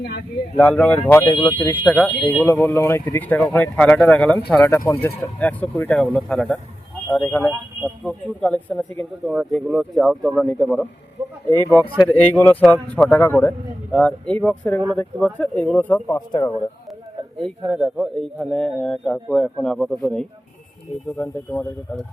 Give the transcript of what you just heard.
লাল রঙের ঘট, এগুলো 30 টাকা। এগুলো বললো মনে হয় 30 টাকা। ওখানে থালাটা দেখালাম, থালাটা 50, 120 টাকা বললো থালাটা। আর এখানে প্রচুর কালেকশন আছে কিন্তু, তোমরা যেগুলো চাও তোমরা নিতে পারো। এই বক্সের এইগুলো সব 6 টাকা করে। আর এই বক্সের এগুলো দেখতে পাচ্ছ, এগুলো সব 5 টাকা করে। আর এইখানে দেখো, এইখানে কাকু এখন আপাতত নেই। এই দোকানটায় তোমাদেরকে কালেকশন।